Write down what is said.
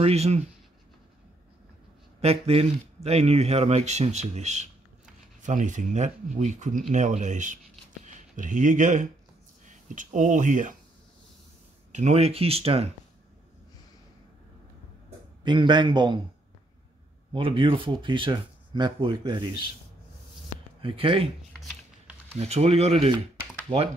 Reason, back then they knew how to make sense of this. Funny thing that, we couldn't nowadays. But here you go. It's all here. Desnoyer Keystone. Bing bang bong. What a beautiful piece of map work that is. Okay, that's all you got to do. Light.